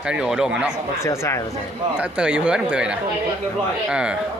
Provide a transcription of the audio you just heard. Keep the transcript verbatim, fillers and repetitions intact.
คาริโอลงกันเนาะ เสื้อใส่ไปใส่ ถ้าเตยอยู่เพื่อนเตยนะ เออ.